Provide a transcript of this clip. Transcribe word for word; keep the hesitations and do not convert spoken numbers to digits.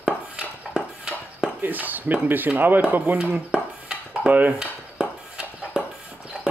Ist mit ein bisschen Arbeit verbunden, weil